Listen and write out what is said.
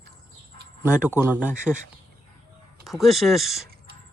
Nai to konat nai, shesh. Phuke shesh.